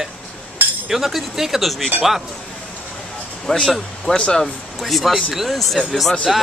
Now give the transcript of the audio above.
Eu não acreditei que é 2004. Com essa elegância, vivacidade.